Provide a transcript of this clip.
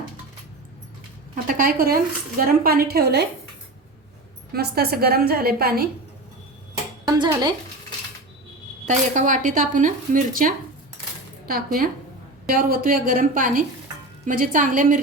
आता काय करूया, गरम पाणी ठेवलंय, मस्त असं गरम झालंय पाणी, गरम झालंय. आता एका वाटीत आपण मिरच्या टाकूया, त्यावर ओतूया गरम पाणी, म्हणजे चांगल्या मिरच्या.